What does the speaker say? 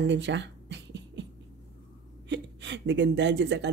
Din siya. Naganda siya sa.